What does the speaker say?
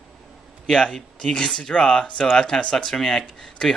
Yeah, he gets a draw, so that kind of sucks for me. It's gonna be